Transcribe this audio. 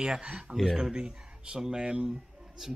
Here, and there's going to be some.